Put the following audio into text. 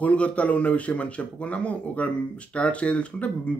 కోల్కతాలో ఉన్న విషయం అని చెప్పుకున్నాము. ఒక స్టార్ట్ చేయదలుచుకుంటే.